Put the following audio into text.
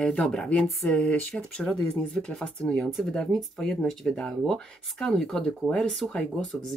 Dobra, więc świat przyrody jest niezwykle fascynujący. Wydawnictwo Jedność wydało. Skanuj kody QR, słuchaj głosów.